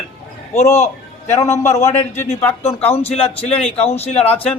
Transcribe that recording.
পৌর 13 নম্বর ওয়ার্ডের যিনি প্রাক্তন কাউন্সিলর ছিলেন, এই কাউন্সিলর আছেন।